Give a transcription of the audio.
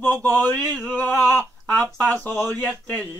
Pocorillo a pasoli e.